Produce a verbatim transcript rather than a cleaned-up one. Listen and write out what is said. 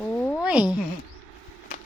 อ้ย